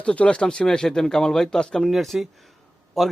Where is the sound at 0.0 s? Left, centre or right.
Centre.